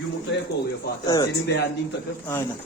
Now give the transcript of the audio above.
Yumurtaya kovalıyor Fatih. Evet. Senin beğendiğin takım. Aynen.